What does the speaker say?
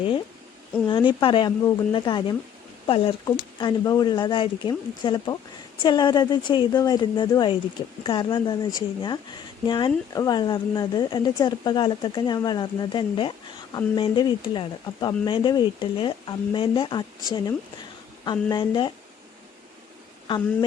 ഞാനീ പറയാൻ പോകുന്ന കാര്യം പലർക്കും അനുഭവമുള്ളതായിരിക്കും, ചിലപ്പോൾ ചിലവരത് ചെയ്ത് വരുന്നതുമായിരിക്കും. കാരണം എന്താണെന്ന് വെച്ച് കഴിഞ്ഞാൽ, ഞാൻ വളർന്നത്, എന്റെ ചെറുപ്പകാലത്തൊക്കെ ഞാൻ വളർന്നത് എന്റെ അമ്മേന്റെ വീട്ടിലാണ്. അപ്പോൾ അമ്മേന്റെ വീട്ടിൽ അമ്മേന്റെ അച്ഛനും അമ്മേന്റെ അമ്മ.